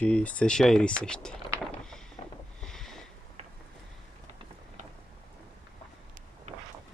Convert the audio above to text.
Și se și aerisește.